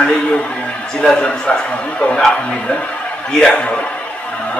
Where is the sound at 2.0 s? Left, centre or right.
Centre.